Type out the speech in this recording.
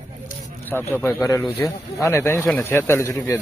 સાફ સફાઈ કરેલું છે. આને 346 રૂપિયા.